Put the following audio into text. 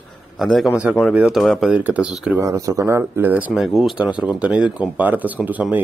Antes de comenzar con el video te voy a pedir que te suscribas a nuestro canal, le des me gusta a nuestro contenido y compartas con tus amigos.